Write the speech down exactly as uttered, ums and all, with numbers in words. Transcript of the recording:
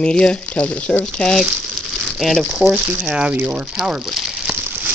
Media, tells you the service tag, and of course you have your power brick.